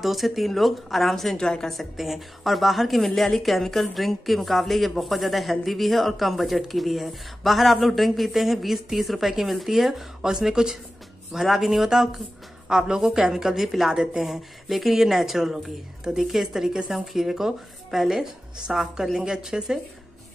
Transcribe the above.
2 से 3 लोग आराम से एंजॉय कर सकते हैं। और बाहर की मिलने वाली केमिकल ड्रिंक के मुकाबले ये बहुत ज़्यादा हेल्दी भी है और कम बजट की भी है। बाहर आप लोग ड्रिंक पीते हैं 20-30 रुपए की मिलती है और उसमें कुछ भला भी नहीं होता, आप लोगों को केमिकल भी पिला देते हैं, लेकिन ये नेचुरल होगी। तो देखिए इस तरीके से हम खीरे को पहले साफ कर लेंगे अच्छे से।